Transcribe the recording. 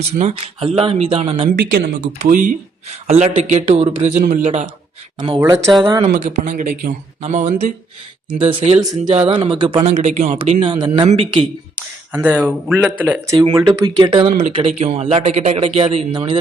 சொன்னால் அல்லாஹ் மீதான நம்பிக்கை நமக்கு போய் அல்லாட்ட கேட்டு ஒரு பிரயோஜனம் இல்லைடா, நம்ம உழைச்சாதான் நமக்கு பணம் கிடைக்கும், நம்ம வந்து இந்த செயல் செஞ்சாதான் நமக்கு பணம் கிடைக்கும் அப்படின்னு அந்த நம்பிக்கை அந்த உள்ளத்தில், சரி உங்கள்கிட்ட போய் கேட்டால் தான் நம்மளுக்கு கிடைக்கும், அல்லாட்ட கேட்டால் கிடைக்காது, இந்த மனிதர்.